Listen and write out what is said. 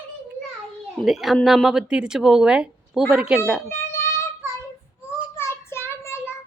അന്ന് അമ്മ തിരിച്ചു പോകുവേ, പൂ പറിക്കണ്ട.